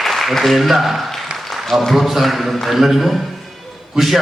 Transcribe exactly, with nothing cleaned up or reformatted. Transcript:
ಮತ್ತು ಎಲ್ಲ ಆ ಪ್ರೋತ್ಸಾಹ ನೀಡಿದಂಥ ಎಲ್ಲರಿಗೂ ಖುಷಿ.